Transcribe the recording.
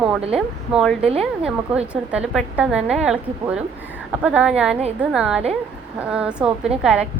മോൾഡിൽ നമുക്ക് ഒഴിച്ചു കൊടുത്താൽ പെട്ടെന്ന് തന്നെ ഇളക്കി പോരും. അപ്പോൾ ഇതാ ഞാൻ ഇത് 4 സോപ്പിന് കറക്റ്റ്.